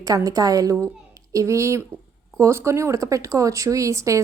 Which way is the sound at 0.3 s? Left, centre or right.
Right.